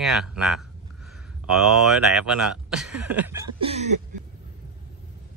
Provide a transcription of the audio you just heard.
Nha nè. Ôi ôi đẹp quá nè.